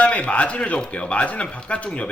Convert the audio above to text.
다음에 마진을 적을게요. 마진은 바깥쪽 여백.